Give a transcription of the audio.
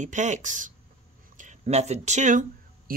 Picks. Method 2,